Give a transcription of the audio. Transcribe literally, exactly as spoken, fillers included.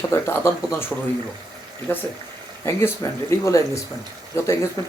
সাথে একটা আদান প্রদান শুরু হয়ে গেল, ঠিক আছে? এঙ্গেজমেন্ট, এটাই বলে এঙ্গেজমেন্ট। যত এঙ্গেজমেন্ট।